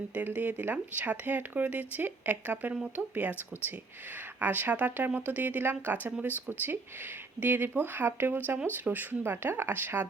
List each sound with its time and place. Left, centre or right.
0.1 s speech: centre
4.4 s speech: right